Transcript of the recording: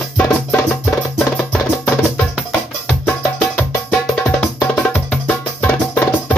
(no speech)